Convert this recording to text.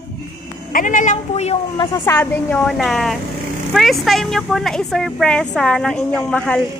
Ano na lang po yung masasabi nyo na first time nyo po na isurpresa ng inyong mahal?